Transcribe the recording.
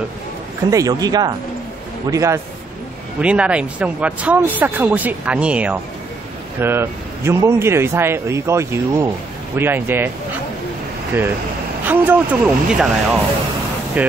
근데 여기가 우리나라 임시정부가 처음 시작한 곳이 아니에요. 그 윤봉길 의사의 의거 이후 우리가 이제 그 항저우 쪽으로 옮기잖아요. 그